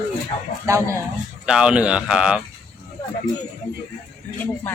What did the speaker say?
ดาวเหนือ ดาวเหนือครับ นี่มุกมา